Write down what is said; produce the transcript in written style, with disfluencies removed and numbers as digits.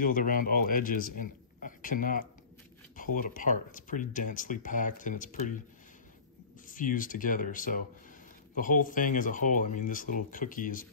Sealed around all edges, and I cannot pull it apart. It's pretty densely packed and it's pretty fused together. So the whole thing as a whole, I mean, this little cookie is